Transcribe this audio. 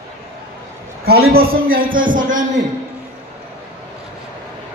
खाली बसून घ्यायचंय सगळ्यांनी.